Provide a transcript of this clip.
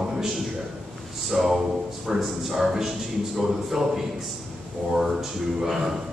On a mission trip. So, for instance, our mission teams go to the Philippines or to